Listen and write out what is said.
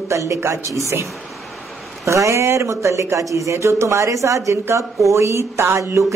मुतल्लिका चीजें, गैर मुतल्लिका चीजें जो तुम्हारे साथ जिनका कोई ताल्लुक।